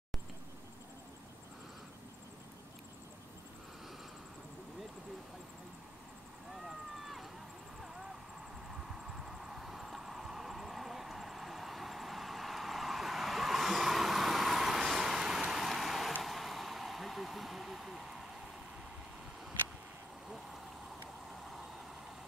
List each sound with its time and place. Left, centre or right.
6.5 s vehicle: centre